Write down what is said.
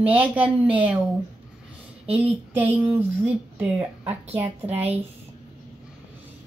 Mega Mel. Ele tem um zíper aqui atrás.